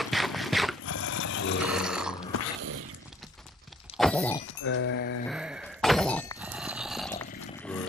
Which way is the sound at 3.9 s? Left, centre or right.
Centre.